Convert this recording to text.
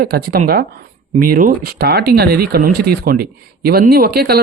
ఖచ్చితంగా మీరు స్టార్టింగ్ అనేది ఇక్కడ నుంచి తీసుకోండి. ఇవన్నీ ఒకే కలర్.